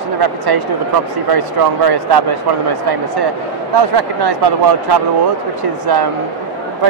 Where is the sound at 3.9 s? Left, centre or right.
Right.